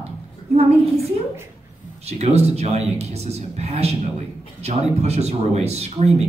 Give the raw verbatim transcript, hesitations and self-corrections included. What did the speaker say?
You want me to kiss you? She goes to Johnny and kisses him passionately. Johnny pushes her away, screaming.